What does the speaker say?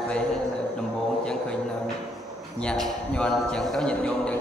ពេលលើកដំបូងចឹងឃើញនៅញាក់ញ័រចឹងទៅញាតិញោមយើង។